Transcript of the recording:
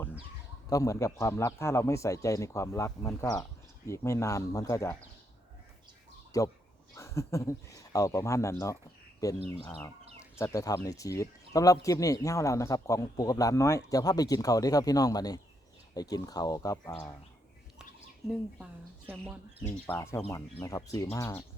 ก็เหมือนกับความรักถ้าเราไม่ใส่ใจในความรัก มันก็อีกไม่นานมันก็จะ จบ เอาประมาณนั้นเนาะเป็น สัจธรรมในชีวิตสำหรับคลิปนี้ยาวแล้วนะครับ ของปู่กับหลานน้อยจะพาไปกินข้าวด้วยครับพี่น้องมานี่ ไปกินข้าวกับ นึ่งปลาแซลมอน นึ่งปลาแซลมอนนะครับซื้อมา